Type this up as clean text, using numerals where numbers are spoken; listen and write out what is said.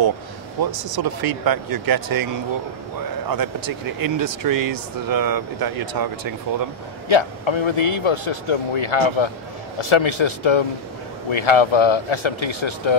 What's the sort of feedback you're getting? Are there particular industries that you're targeting for them? Yeah, I mean, with the EVO system, we have a semi system, we have a SMT system.